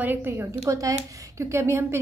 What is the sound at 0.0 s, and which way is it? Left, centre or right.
Speech, right.